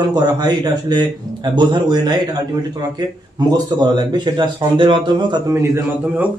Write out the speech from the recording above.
করা হয় এটা আসলে বোঝার ওয়ে নাই, এটা আলটিমেটলি তোমাকে মুখস্থ করা লাগবে, সেটা ছন্দের মাধ্যমে হোক আর তুমি নিজের মাধ্যমে হোক।